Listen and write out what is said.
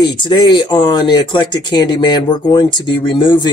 Today on the Eclectic Handyman, we're going to be removing